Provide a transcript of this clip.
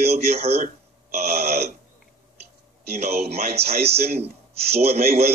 Get hurt. You know, Mike Tyson, Floyd Mayweather.